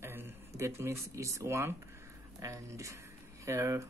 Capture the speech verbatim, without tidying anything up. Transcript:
and that means it's one, and here.